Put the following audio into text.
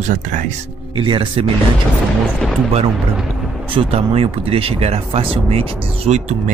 Atrás. Ele era semelhante ao famoso tubarão branco. Seu tamanho poderia chegar a facilmente 18 metros.